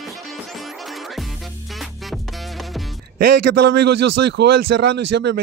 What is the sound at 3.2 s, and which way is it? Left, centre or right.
Speech, right.